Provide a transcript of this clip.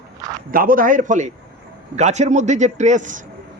দাবদাহের ফলে গাছের মধ্যে যে ট্রেস